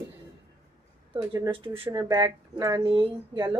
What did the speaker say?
তো ওই জন্য টিউশনের ব্যাগ না নিয়েই গেল।